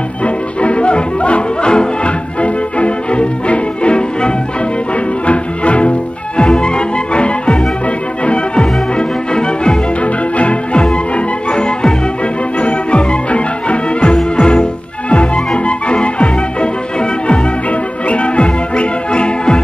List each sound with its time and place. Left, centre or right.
0.2 s music: left
10.3 s music: left
18.0 s music: left